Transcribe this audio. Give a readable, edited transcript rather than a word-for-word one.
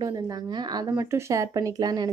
வந்திருந்தாங்க. அதை மட்டும் ஷேர் பண்ணிக்கலாம்னு.